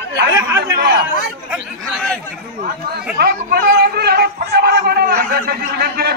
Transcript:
संघटनेची विनंती आहे.